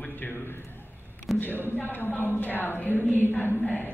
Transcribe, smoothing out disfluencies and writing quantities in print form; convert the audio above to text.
Trưởng. Trưởng trong phong trào thiếu nhi thánh thể.